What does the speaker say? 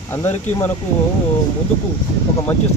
అందరికీ మనకు ముందుకు ఒక మంచి.